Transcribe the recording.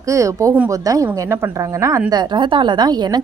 போகும்போது தான் இவங்க என்ன பண்ணுறாங்கன்னா, அந்த ரஹதால தான் எனக்கு.